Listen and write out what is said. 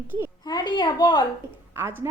কি? হ্যাঁ রিয়া, বল। আজ না।